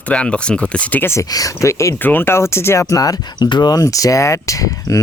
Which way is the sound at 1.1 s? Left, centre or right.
Left.